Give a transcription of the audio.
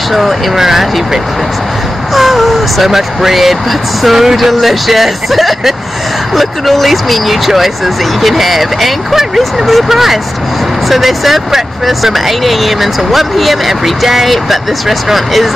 Emirati breakfast. Oh, so much bread, but so delicious. Look at all these menu choices that you can have, and quite reasonably priced. So they serve breakfast from 8 a.m. until 1 p.m. every day, but this restaurant is